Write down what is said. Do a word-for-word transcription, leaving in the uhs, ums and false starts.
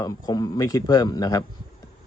คงไม่คิดเพิ่มนะครับ